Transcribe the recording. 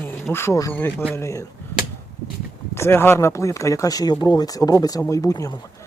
Ну що ж ви, блін. Це гарна плитка, яка ще й обробиться в майбутньому.